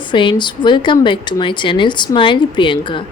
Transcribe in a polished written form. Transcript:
Friends, welcome back to my channel Smiley Priyanka.